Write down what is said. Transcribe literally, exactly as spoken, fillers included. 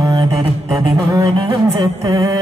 ആദരിത്തഭിമാനി Hamzath.